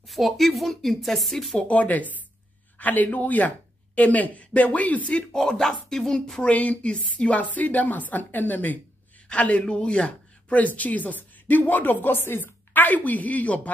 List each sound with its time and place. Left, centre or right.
0.0 s a woman's voice: centre
1.7 s speech: left
5.1 s speech: centre
6.4 s speech: left